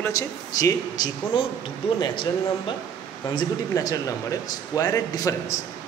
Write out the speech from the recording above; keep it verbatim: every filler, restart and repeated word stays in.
বলেছে যে যে কোনো দুটো natural number, consecutive natural নাম্বারের স্কোয়ারের ডিফারেন্স।